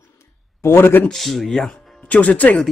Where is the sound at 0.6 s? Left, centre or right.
Left.